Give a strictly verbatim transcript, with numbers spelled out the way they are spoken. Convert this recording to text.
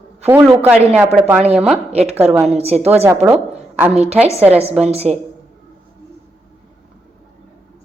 ફૂલ ઉકાળીને આપણે પાણી એમાં એડ કરવાનું છે, તો જ આપણો આ મીઠાઈ સરસ બનશે.